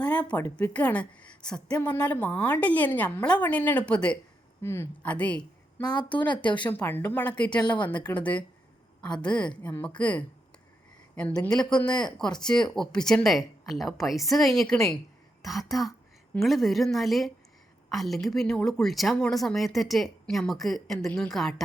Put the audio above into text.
പഠിപ്പിക്കുകയാണ്. സത്യം പറഞ്ഞാൽ മാണ്ടില്ലേന്ന് നമ്മളെ പണി തന്നെയാണ് ഇപ്പോൾ ഇത്. അതേ, നാത്തൂന് അത്യാവശ്യം പണ്ടും പണക്കേറ്റല്ല വന്നിക്കണത്. അത് ഞമ്മക്ക് എന്തെങ്കിലുമൊക്കെ ഒന്ന് കുറച്ച് ഒപ്പിച്ചണ്ടേ? അല്ല പൈസ കഴിഞ്ഞിക്കണേ. താത്ത നിങ്ങൾ വരും എന്നാൽ, അല്ലെങ്കിൽ പിന്നെ ഓള് കുളിച്ചാൻ പോണ സമയത്തേറ്റ് ഞമ്മക്ക് എന്തെങ്കിലും കാട്ടാം.